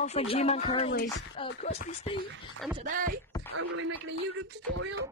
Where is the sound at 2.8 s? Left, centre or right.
Right.